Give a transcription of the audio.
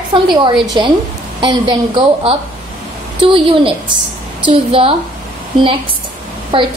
From the origin and then go up 2 units to the next